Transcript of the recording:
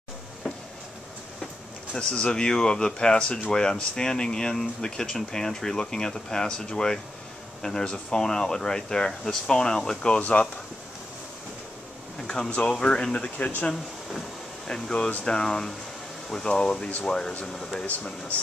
This is a view of the passageway. I'm standing in the kitchen pantry looking at the passageway, and there's a phone outlet right there. This phone outlet goes up and comes over into the kitchen and goes down with all of these wires into the basement.